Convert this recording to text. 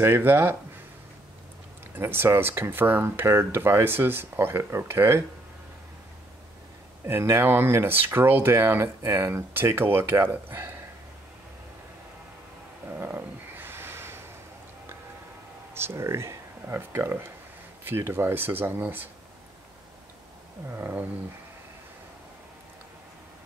Save that. And it says confirm paired devices. I'll hit OK. And now I'm going to scroll down and take a look at it. Sorry, I've got a few devices on this.